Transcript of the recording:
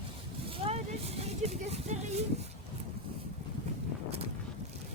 Böyle size iyice bir göstereyim.